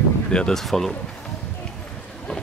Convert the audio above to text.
The others followed.